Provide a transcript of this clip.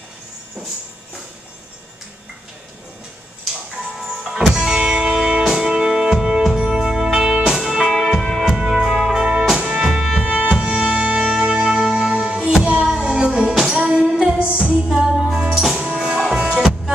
Ya no me cantes, cígaro.